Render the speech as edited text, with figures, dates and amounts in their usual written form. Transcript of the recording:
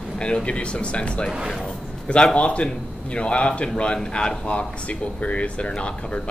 And it'll give you some sense, like, you know, because I often run ad hoc SQL queries that are not covered by